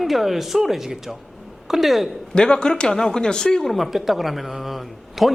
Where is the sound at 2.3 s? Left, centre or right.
Left.